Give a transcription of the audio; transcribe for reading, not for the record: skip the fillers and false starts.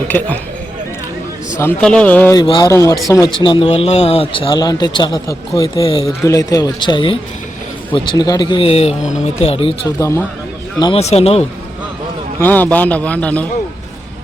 Okay, సంతలో ఈ వారం వర్షం వచ్చినందువల్ల చాలా అంటే చాలా తక్కువ అయితే ఎద్దులు అయితే వచ్చాయి. వచ్చిన కాడికి మనమైతే అడిగి చూద్దాము. నమస్తే నువ్వు. బాండా బాండా నువ్వు.